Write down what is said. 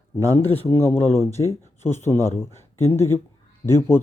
నంద్రి శృంగములలోంచి చూస్తున్నారు. కిందికి దిగిపోతున్నారు.